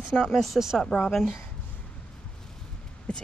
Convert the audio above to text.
Let's not mess this up, Robin. It's